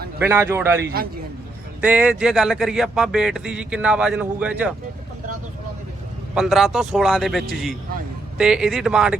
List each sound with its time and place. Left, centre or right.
0.2 s a man's voice: centre
0.8 s a man's voice: right
1.8 s speech: centre
6.3 s speech: centre